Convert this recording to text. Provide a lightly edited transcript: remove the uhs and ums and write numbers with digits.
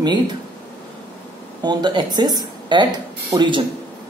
Meet on the axis at origin.